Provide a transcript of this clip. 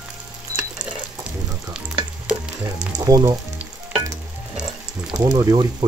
こうなんか、ね、向こうの料理っぽい。